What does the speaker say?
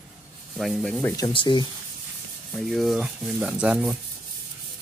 Vành bánh 700C, Mayer nguyên bản gian luôn.